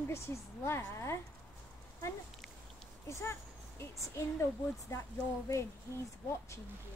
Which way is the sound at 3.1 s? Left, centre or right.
Left.